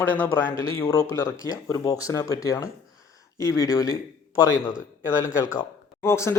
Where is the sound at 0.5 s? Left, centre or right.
Left.